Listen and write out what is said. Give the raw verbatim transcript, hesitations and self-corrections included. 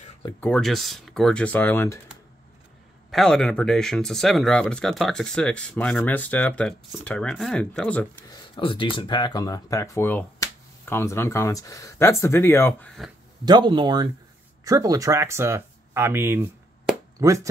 It's a gorgeous, gorgeous island. Paladin of Predation. It's a seven drop, but it's got Toxic six. Minor Misstep. That Tyrant. Eh, that was a that was a decent pack on the pack foil commons and uncommons. That's the video. Double Norn, triple Atraxa. I mean, with